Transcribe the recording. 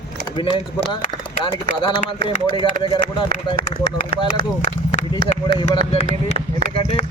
వినియోగించుకున్నా. దానికి ప్రధానమంత్రి మోడీ గారి దగ్గర కూడా 108 కోట్ల రూపాయలకు పిటిషన్ కూడా ఇవ్వడం జరిగింది. ఎందుకంటే